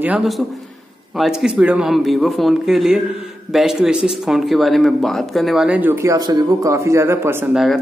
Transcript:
जी हाँ दोस्तों, आज की इस वीडियो में हम वीवो फोन के लिए best oasis font के बारे में बात करने वाले हैं, जो कि आप सभी को काफ़ी ज़्यादा पसंद आएगा।